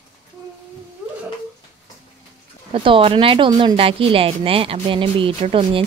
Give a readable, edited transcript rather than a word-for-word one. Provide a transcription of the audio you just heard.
അപ്പോൾ തോരനായിട്ട് ഒന്നും ഉണ്ടാക്കിയില്ലായിരുന്നേ. അപ്പോൾ ഞാൻ ബീട്രൂട്ട് ഒന്ന് ഞാൻ